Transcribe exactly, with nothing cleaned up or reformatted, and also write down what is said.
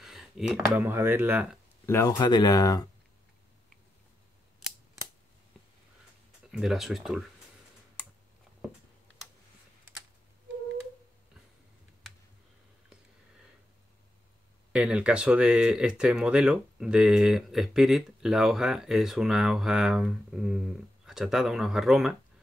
Y vamos a ver la, la hoja de la de la Swisstool. En el caso de este modelo de Spirit, la hoja es una hoja mmm, achatada, una hoja roma.